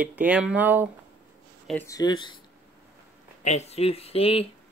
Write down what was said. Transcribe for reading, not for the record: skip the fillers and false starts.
Demo, as you see.